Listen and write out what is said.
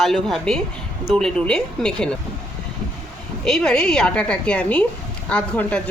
ভালোভাবে ডলে ডলে মেখে নেব। এইবারে এই আটাটাকে আমি আধ ঘন্টার।